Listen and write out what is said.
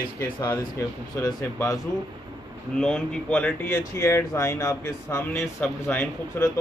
इसके साथ इसके खूबसूरत से बाजू, लोन की क्वालिटी अच्छी है, डिज़ाइन आपके सामने, सब डिज़ाइन खूबसूरत।